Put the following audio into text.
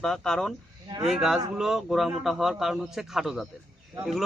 কারণ এই গাছগুলো গোড়া মোটা হওয়ার কারণ হচ্ছে খাটো জাতের। এগুলো।